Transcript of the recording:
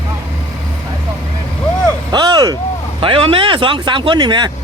เออถอยมาแม่สองสามคนนี่แม่